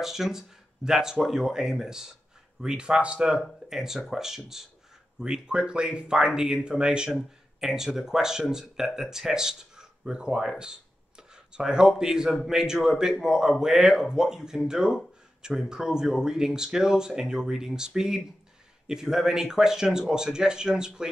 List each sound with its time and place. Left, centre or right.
0.0 s speech: centre
3.6 s speech: centre
7.1 s speech: centre
10.6 s a sound: centre
12.0 s speech: centre